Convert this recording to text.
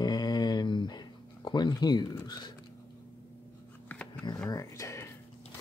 And Quinn Hughes. All right.